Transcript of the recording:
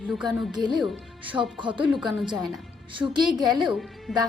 লুকানো গেলেও সব ক্ষত লুকানো যায় না, শুকিয়ে গেলেও দাগ।